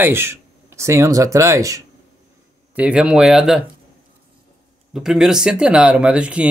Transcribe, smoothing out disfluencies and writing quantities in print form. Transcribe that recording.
100 anos atrás, teve a moeda do primeiro centenário, moeda de